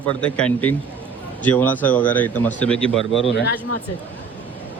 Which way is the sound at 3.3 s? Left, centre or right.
Left.